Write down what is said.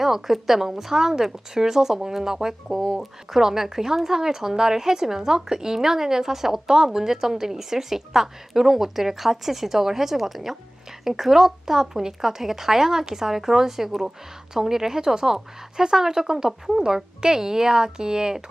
그때 막 사람들 막 줄 서서 먹는다고 했고, 그러면 그 현상을 전달을 해주면서 그 이면에는 사실 어떠한 문제점들이 있을 수 있다, 이런 것들을 같이 지적을 해주거든요. 그렇다 보니까 되게 다양한 기사를 그런 식으로 정리를 해줘서 세상을 조금 더 폭넓게 이해하기에.